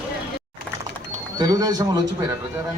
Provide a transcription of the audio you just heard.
తెలుగుదేశం వాళ్ళు వచ్చిపోయారా ప్రచారానికి?